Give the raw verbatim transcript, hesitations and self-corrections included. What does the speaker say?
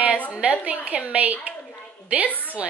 As nothing can make this one.